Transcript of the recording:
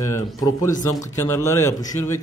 Propolis zamkı kenarlara yapışıyor ve